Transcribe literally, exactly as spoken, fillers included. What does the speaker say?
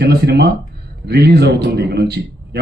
చిన్న cinema release అవుతుంది ఇక నుంచి.